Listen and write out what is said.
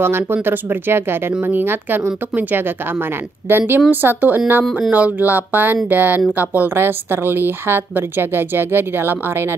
Ruangan pun terus berjaga dan mengingatkan untuk menjaga keamanan. Dandim 1608 dan Kapolres terlihat berjaga-jaga di dalam arena.